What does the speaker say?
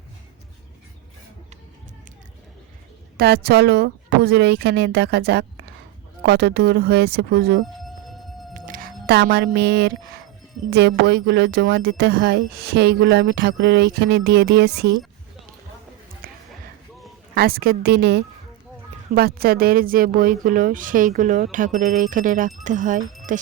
তা চলো পুজোর এইখানে দেখা যাক কত দূর হয়েছে পুজো। তা আমার মেয়ের যে বইগুলো জমা দিতে হয় সেইগুলো আমি ঠাকুরের এইখানে দিয়ে দিয়েছি। আজকের দিনে বাচ্চাদের যে বইগুলো সেইগুলো ঠাকুরের এইখানে রাখতে হয়। তা।